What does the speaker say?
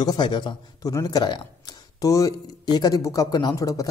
का फायदा था, तो उन्होंने कराया। तो एक आधी बुक आपका नाम थोड़ा पता।